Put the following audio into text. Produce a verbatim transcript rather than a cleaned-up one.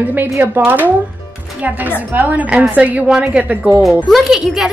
Maybe a bottle? Yeah, there's a bow and a bottle. And so you want to get the gold. Look it, you get